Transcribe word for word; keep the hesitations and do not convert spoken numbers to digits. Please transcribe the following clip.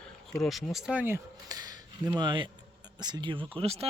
В хорошому стані. Немає слідів використання.